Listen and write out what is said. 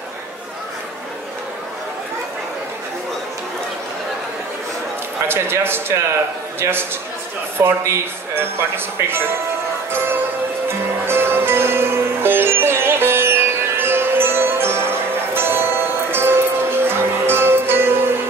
আচ্ছা, just for the participation.